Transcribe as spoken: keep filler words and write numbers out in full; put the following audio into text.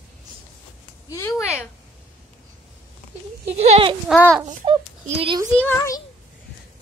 You do where? You didn't see Mommy?